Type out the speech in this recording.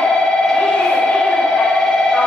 22分発。